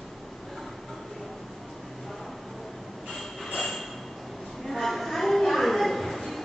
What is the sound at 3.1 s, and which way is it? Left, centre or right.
Pulleys, centre.